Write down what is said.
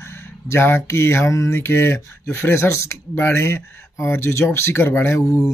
जहाँ की हमनी के जो फ्रेशर्स बाड़े और जो जॉब सीकर बाड़े उ।